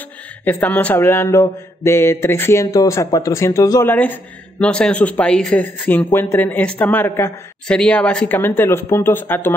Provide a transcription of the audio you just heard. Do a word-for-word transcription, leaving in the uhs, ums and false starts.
Estamos hablando de trescientos a cuatrocientos dólares. No sé en sus países si encuentren esta marca. Sería básicamente los puntos a tomar.